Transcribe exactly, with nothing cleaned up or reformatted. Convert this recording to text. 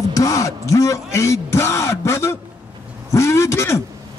God. You're a god, brother. Read it again.